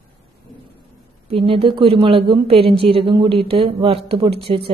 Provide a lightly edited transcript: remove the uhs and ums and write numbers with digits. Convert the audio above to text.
പിന്നെ ഇത് കുരുമുളകും പെരുംജീരകം കൂടിയിട്ട് വറുത്ത് പൊടിച്ച് വെച്ച.